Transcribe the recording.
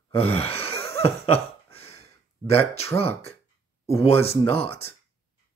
That truck was not